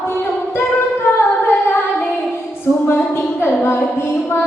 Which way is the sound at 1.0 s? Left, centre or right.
Left.